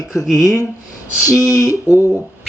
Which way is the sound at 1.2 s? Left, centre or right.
Left.